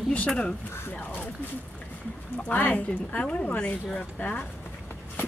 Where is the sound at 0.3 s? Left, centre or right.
Centre.